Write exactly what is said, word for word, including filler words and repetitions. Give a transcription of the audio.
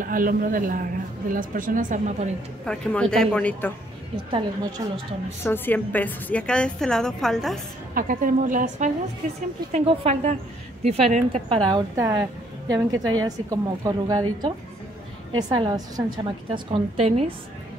Al hombro de, la, de las personas arma bonito. Para que moldee bonito. Ahorita les muestro los tonos. Son cien pesos. Y acá de este lado, faldas. Acá tenemos las faldas, que siempre tengo falda diferente para ahorita. Ya ven que trae así como corrugadito. Esa la usan chamaquitas con tenis.